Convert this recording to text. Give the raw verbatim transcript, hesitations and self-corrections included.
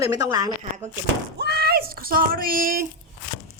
เลยไม่ต้องล้างนะคะ ก็เก็บมาว้าย sorry.